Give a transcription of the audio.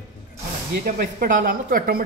है ना। ये जब इस पर डाला ना तो ऑटोमेटिक।